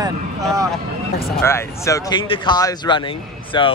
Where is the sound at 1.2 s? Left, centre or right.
Centre.